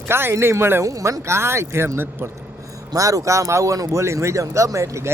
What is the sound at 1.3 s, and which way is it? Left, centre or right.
Speech, right.